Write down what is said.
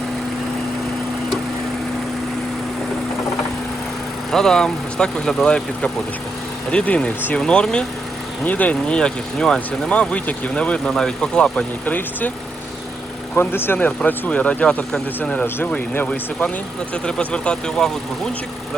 Та-дам! Ось так виглядає підкапоточка. Рідини всі в нормі, ніде ніяких нюансів нема, витіків не видно навіть по клапанній кришці. Кондиціонер працює, радіатор кондиціонера живий, не висипаний, на це треба звертати увагу. Двигунчик.